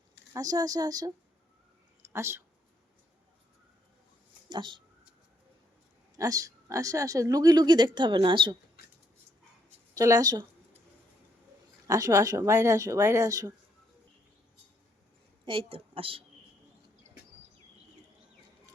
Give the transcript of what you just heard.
আসো আসো আসো আসো আসো আসো আসো আসো, লুকি লুকি দেখতে হবে না, আসো, চলে আসো, আসো আসো, বাইরে আসো, বাইরে আসো, এই তো আসো।